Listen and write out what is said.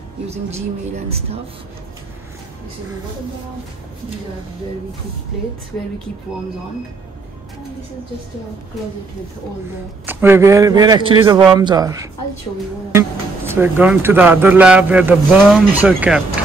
Using Gmail and stuff. This is a water bath. These are where we keep plates, where we keep worms on. And this is just a closet with all the... Where actually the worms are. I'll show you. So we're going to the other lab where the worms are kept.